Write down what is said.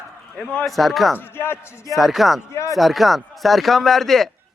Serkan. Serkan. Serkan. Serkan verdi.